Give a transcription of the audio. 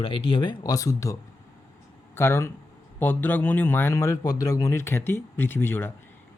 এটি হবে অশুদ্ধ, কারণ পদ্মরাগমণি মায়ানমারের পদ্মরাগমণির খ্যাতি পৃথিবী জোড়া।